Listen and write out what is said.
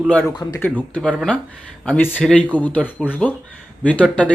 আর ওখান থেকে ঢুকতে পারবে না। আমি ছেড়েই কবুতর পুষবো। ভিতরটা।